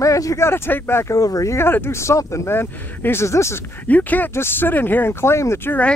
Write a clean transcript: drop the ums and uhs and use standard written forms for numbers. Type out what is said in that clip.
Man, you got to take back over. You got to do something, man. He says, you can't just sit in here and claim that you're